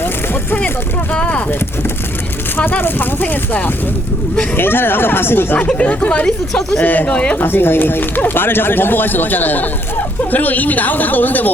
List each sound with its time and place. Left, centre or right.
1.1 s speech: left
2.6 s speech: left
4.5 s speech: left
5.7 s speech: left
6.2 s speech: centre
6.8 s speech: left
7.1 s speech: left
7.3 s speech: left